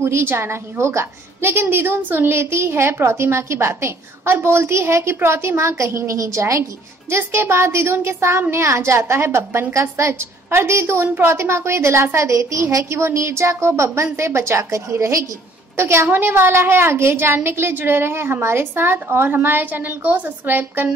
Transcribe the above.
पुरी जाना ही होगा। लेकिन दीदून सुन लेती है प्रतिमा की बातें और बोलती है कि प्रतिमा कहीं नहीं जाएगी। जिसके बाद दीदून के सामने आ जाता है बब्बन का सच और दीदून प्रतिमा को ये दिलासा देती है कि वो नीरजा को बब्बन से बचा कर ही रहेगी। तो क्या होने वाला है आगे जानने के लिए जुड़े रहे हमारे साथ और हमारे चैनल को सब्सक्राइब करना।